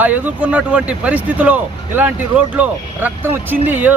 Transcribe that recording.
ఎదుర్కొన్నటువంటి పరిస్థితిలో ఇలాంటి రోడ్లో రక్తం చింది ఏ